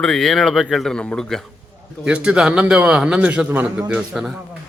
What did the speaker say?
ನೋಡ್ರಿ, ಏನು ಹೇಳ್ಬೇಕು ಹೇಳ್ರಿ ನಮ್ಮ ಹುಡುಗ. ಎಷ್ಟಿದೆ? 11ನೇ ಶತಮಾನದ ದೇವಸ್ಥಾನ.